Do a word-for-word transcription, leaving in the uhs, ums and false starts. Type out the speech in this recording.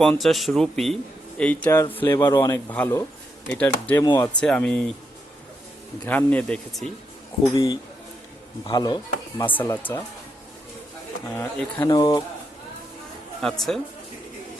পঞ্চাশ রুপি। এইটার ফ্লেভারও অনেক ভালো। এটার ডেমো আছে, আমি ঘ্রাণ নিয়ে দেখেছি, খুবই ভালো মাসালা চা। এখানেও আছে।